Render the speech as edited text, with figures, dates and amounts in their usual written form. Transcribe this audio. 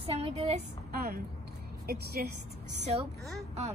Time we do this, it's just soap.